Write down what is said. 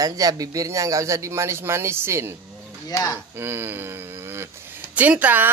Aja bibirnya nggak usah dimanis-manisin. Iya. Cinta.